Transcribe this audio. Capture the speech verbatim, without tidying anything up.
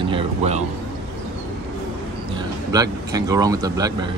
In here well. Yeah, black can't go wrong with the blackberry.